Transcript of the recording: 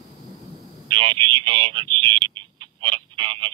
Can you go over to westbound?